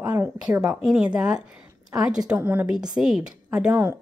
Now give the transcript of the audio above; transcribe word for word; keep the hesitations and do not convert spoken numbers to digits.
I don't care about any of that. I just don't want to be deceived. I don't.